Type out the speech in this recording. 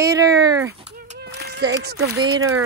It's the excavator.